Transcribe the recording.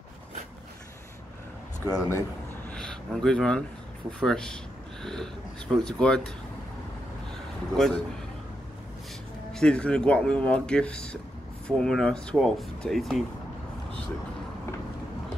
What's going on, Nate? I'm good, man. Feel fresh. Spoke to God. God. He said he's going to go out with my gifts from when I was 12 to 18. Sick.